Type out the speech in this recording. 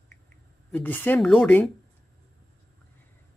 With the same loading.